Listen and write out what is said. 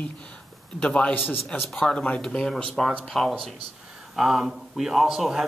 devices as part of my demand response policies. We also have